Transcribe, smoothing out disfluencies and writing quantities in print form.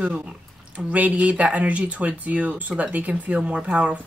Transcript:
radiate that energy towards you so that they can feel more powerful.